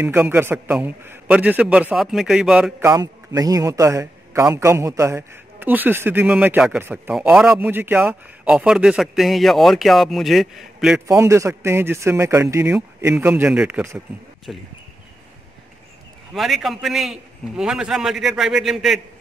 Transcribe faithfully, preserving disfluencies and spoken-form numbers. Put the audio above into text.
Income कर सकता हूँ, पर जैसे बरसात में कई बार काम नहीं होता है, काम कम होता है, तो उस स्थिति में मैं क्या कर सकता हूँ? और आप मुझे क्या ऑफर दे सकते हैं या और क्या आप मुझे प्लेटफॉर्म दे सकते हैं जिससे मैं continue income generate कर सकूँ? चलिए। हमारी company Mohan Mishra Multitrade private limited.